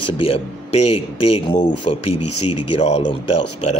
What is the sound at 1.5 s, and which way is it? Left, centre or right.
Speech, left.